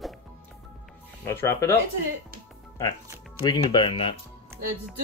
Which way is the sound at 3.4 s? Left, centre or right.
Centre.